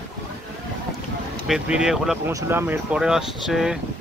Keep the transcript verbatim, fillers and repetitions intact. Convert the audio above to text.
বেতবেড়িয়া ঘোলা পৌঁছলাম। এরপরে আসছে।